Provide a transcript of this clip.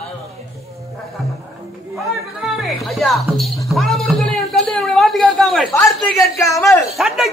ஐயா, வார்த்தை கேட்காமல் சண்டை.